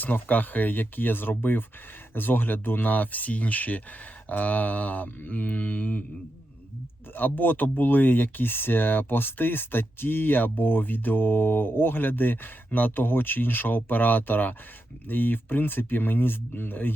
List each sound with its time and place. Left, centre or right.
0.0 s speech: left
7.1 s speech: left